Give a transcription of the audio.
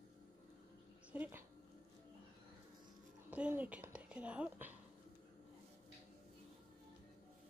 See? Then you can take it out.